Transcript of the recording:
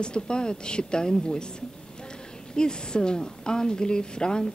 Поступают счета, инвойсы из Англии, Франции.